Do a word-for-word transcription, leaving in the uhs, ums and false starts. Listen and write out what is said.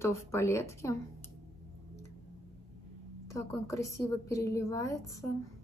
В палетке. Так он красиво переливается.